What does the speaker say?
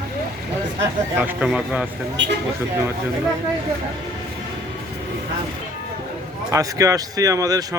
কাস্টমাররা আছেন ওষুধ নেওয়ার জন্য। আজকে আসছি আমাদের।